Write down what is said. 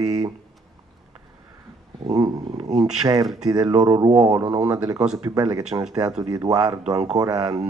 Incerti del loro ruolo, no? Una delle cose più belle che c'è nel teatro di Eduardo, ancora